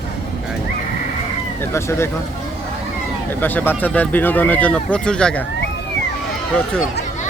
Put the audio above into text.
এ পাশে দেখুন, এ পাশে বাচ্চাদের বিনোদনের জন্য প্রচুর জায়গা, প্রচুর।